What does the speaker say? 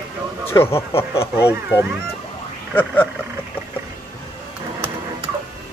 Whole pond.